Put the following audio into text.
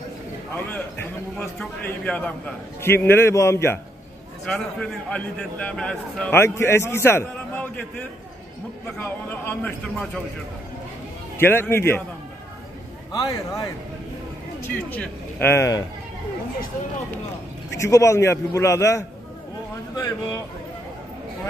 Abi bunun babası çok iyi bir adamdı. Kim? Nerede bu amca? Karısının Ali dediler mi Eskisar. Hangi Eskisar? Mal getir, mutlaka onu anlaştırmaya çalışırdı. Celep miydi? Adamdı. Hayır hayır. Çiftçi. He. Küçük obal ne yapıyor burada? O Hacı dayı bu.